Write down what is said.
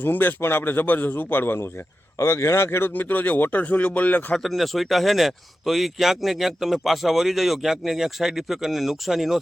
ઝુંબેશ પણ આપણે જબરજસ્ત ઉપાડવાનું છે. હવે ઘણા ખેડૂત મિત્રો જે વોટર સોલ્યુબલ ખાતરને સોઈટા છે ને, તો એ ક્યાંક ને ક્યાંક તમે પાછા વળી જયો, ક્યાંક ને ક્યાંક સાઈડ ઇફેક્ટ અને નુકસાની ન.